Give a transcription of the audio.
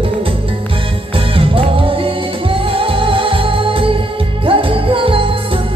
어리버리 가득한.